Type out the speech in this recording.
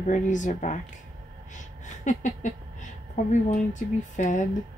Birdies are back. Probably wanting to be fed.